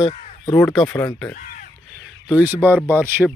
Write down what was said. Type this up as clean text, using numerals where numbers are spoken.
Road का front है। तो इस बार बारिशें।